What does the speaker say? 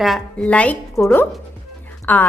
Like করো। আর